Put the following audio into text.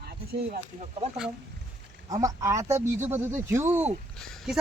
આ તો છે વાત ખબર તમને? આમાં આ તો બીજું બધું તો જ્યું.